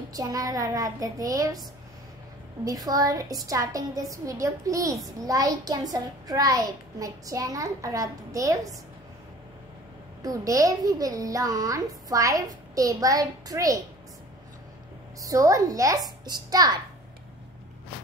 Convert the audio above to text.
Channel Aaradhya Devs. Before starting this video, please like and subscribe my channel Aaradhya Devs. Today we will learn 5 table tricks. So let's start.